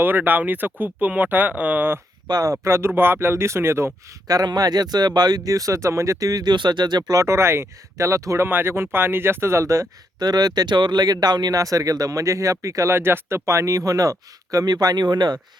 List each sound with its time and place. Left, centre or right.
0.0 s speech: right
2.2 s speech: right
2.5 s speech: right
4.3 s speech: right
7.2 s speech: right
8.4 s speech: right
10.2 s speech: right
11.5 s speech: right